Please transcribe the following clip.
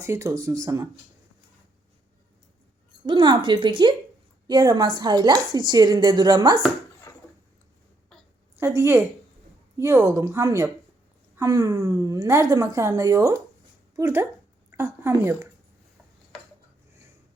Afiyet olsun sana. Bu ne yapıyor peki? Yaramaz haylaz, hiç yerinde duramaz. Hadi ye. Ye oğlum, ham yap. Ham. Nerede makarna yoğurt? Burada. Al, ham yap.